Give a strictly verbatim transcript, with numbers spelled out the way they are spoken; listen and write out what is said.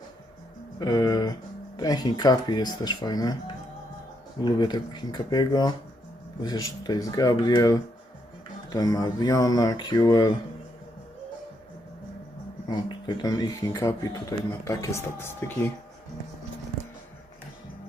Yy, ten Hincapie jest też fajny. Lubię tego Hincapiego. Plus jeszcze tutaj jest Gabriel. Ten ma Diona, Q L. O, tutaj ten ich Hincapie, tutaj ma takie statystyki.